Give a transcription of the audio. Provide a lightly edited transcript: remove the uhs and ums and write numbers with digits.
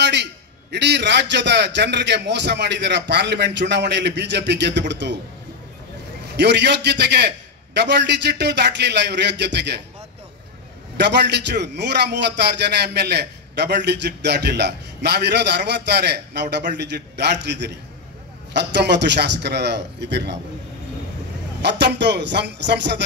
ಮಾಡಿ ಇಡೀ ರಾಜ್ಯದ ಜನರಿಗೆ ಮೋಸ ಮಾಡಿದಿರ. ಪಾರ್ಲಿಮೆಂಟ್ ಚುನಾವಣೆಯಲ್ಲಿ ಬಿಜೆಪಿ ಗೆದ್ದು ಬಿಡ್ತು. ಇವ್ರ ಯೋಗ್ಯತೆಗೆ ಡಬಲ್ ಡಿಜಿಟ್ ದಾಟ್ಲಿಲ್ಲ. ಇವ್ರ ಯೋಗ್ಯತೆಗೆ ಡಬಲ್ ಡಿಜಿಟ್ 136 ಜನ MLA double digit ದಾಟಿಲ್ಲ. ನಾವಿರೋದು 66, ನಾವು ಡಬಲ್ ಡಿಜಿಟ್ ದಾಟಿದ್ದೀರಿ. 19 ಶಾಸಕರ ಇದ್ದೀರಿ ನಾವು, 19 ಸಂಸದ.